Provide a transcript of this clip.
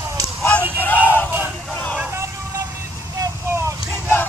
बंद करो, बंद करो। लालू राबड़ी जिंदाबाद।